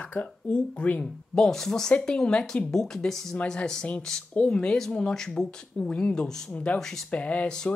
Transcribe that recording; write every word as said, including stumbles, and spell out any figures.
Ugreen. Bom, se você tem um MacBook desses mais recentes ou mesmo um notebook Windows, um Dell X P S ou